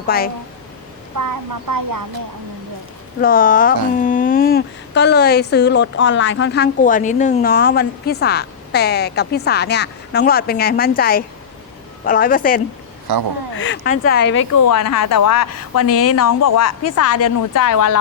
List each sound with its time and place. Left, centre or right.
0.1 s speech: left
1.1 s speech: right
3.2 s speech: left
14.5 s a woman's voice: left